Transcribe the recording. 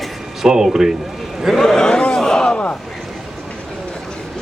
Слава Україні!